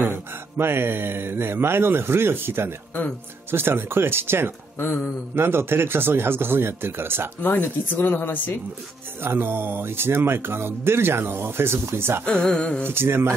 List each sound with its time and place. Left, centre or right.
0.0 s speech: right
4.7 s a woman's voice: left
5.3 s speech: right
7.6 s a woman's voice: left
9.2 s speech: right
12.3 s a sound: centre
12.8 s speech: right